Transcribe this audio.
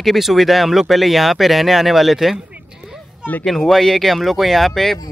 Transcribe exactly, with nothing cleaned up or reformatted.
की भी सुविधा है। हम लोग पहले यहाँ पे रहने आने वाले थे, लेकिन हुआ ये कि हम लोग को यहाँ पे।